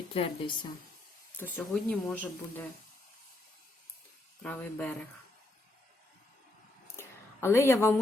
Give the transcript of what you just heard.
Підтвердився, то сьогодні може буде правий берег. Але я вам